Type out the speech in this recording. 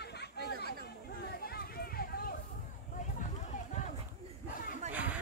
Bây giờ bắt đầu.